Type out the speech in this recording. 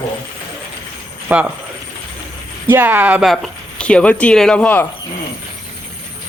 ผม ว้าว หญ้าแบบเขียวก็จีเลยนะพ่อ อืม